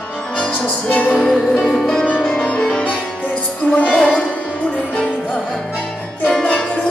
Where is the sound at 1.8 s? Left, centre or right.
Left.